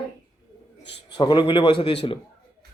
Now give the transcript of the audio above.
সকলে মিলে পয়সা দিয়েছিল?